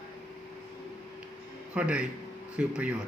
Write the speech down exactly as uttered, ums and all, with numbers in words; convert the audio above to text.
ข้อใดคือประโยชน์